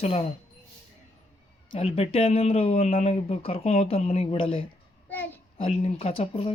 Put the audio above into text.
ಚಲೋ. ಅಲ್ಲಿ ಭೇಟಿ ಆದ್ನಂದ್ರೆ ನನಗೆ ಕರ್ಕೊಂಡು ಹೋಗ್ತಾನೆ ಮನೆಗೆ ಬಿಡಲೆ. ಅಲ್ಲಿ ನಿಮ್ಮ ಕಾಚಾಪುರದಾಗ.